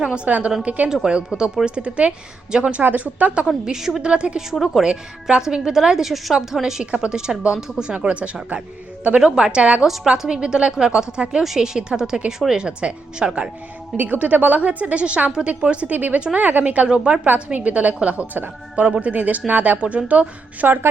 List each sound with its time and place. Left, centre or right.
0.0 s a woman's voice: right
1.0 s a woman's voice: centre
2.8 s a woman's voice: right
3.7 s a woman's voice: centre
9.8 s a woman's voice: centre
10.2 s a woman's voice: centre
13.9 s a woman's voice: right
15.3 s a woman's voice: centre
15.6 s a woman's voice: right
16.0 s a woman's voice: right
18.3 s speech: right
19.8 s a woman's voice: right